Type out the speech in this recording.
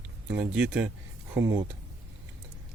Надіти хомут.